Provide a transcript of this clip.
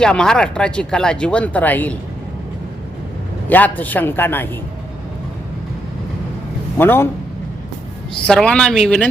या महाराष्ट्राची कला जिवंत राहील, यात शंका नाही. म्हणून सर्वांना मी विनंती.